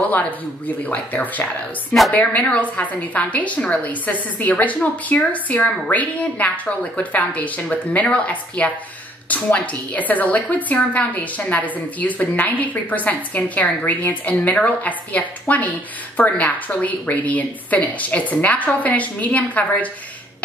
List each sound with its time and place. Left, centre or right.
0.8 s a woman's voice: centre